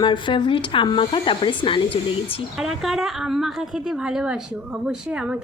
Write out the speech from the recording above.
আমার ফেভারিট আম মাখা, তারপরে স্নানে চলে গেছি। কারা কারা আম মাখা খেতে ভালোবাসো অবশ্যই আমাকে।